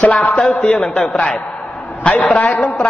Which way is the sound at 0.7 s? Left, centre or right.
Centre.